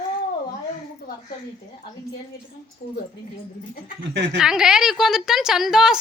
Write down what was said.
வாயை கூப்பிட்டு வர சொல்லிட்டு அவங்க கேள்வி கேட்டுக்கலாம் பூவு அப்படின்னு வந்துருக்கு. அங்கே ஏறி உட்காந்துட்டான் சந்தோஷம்.